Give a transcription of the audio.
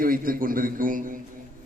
வைத்துக் கொண்டிருக்கும்.